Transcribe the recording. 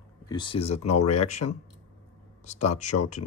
You see that no reaction. Start shorting.